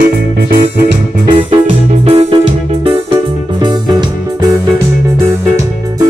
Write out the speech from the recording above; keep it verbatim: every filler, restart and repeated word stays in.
(no speech)